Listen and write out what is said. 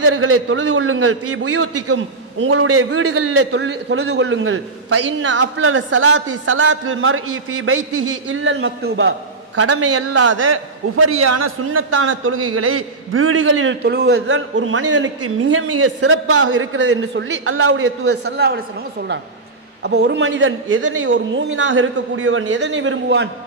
மனிதர்களை தொழுது கொள்ளுங்கள், ஃபீ புயூத்திக்கும் உங்களுடைய வீடுகளிலே தொழுது கொள்ளுங்கள். ஃபஇன்ன அஃலல ஸலாத்தி ஸலாத்தில் மர்இ ஃபீ பைத்திஹி இல்லல் மக்தூபா. கடமை அல்லாத உபரியான சுன்னத்தான தொழுகைகளை வீடுகளில் தொழுவதுதான் ஒரு மனிதனுக்கு மிக மிக சிறப்பாக இருக்கிறது என்று சொல்லி அல்லாஹ்வுடைய தூதர் ஸல்லல்லாஹு அலைஹி வஸல்லம் சொல்றாங்க. அப்போ ஒரு மனிதன் எதனை, ஒரு மூமினாக இருக்கக்கூடியவன் எதனை விரும்புவான்?